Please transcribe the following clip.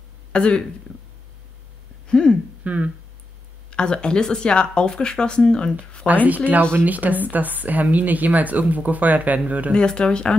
Also, Also Alice ist ja aufgeschlossen und freundlich. Also ich glaube nicht, dass Hermine jemals irgendwo gefeuert werden würde. Nee, das glaube ich auch.